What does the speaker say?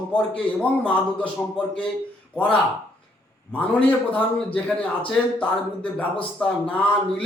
সম্পর্কে এবং মা দুর্গা সম্পর্কে করা মাননীয় প্রধান যেখানে আছেন তার বিরুদ্ধে ব্যবস্থা না নিলে।